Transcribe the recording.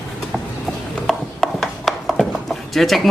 Check.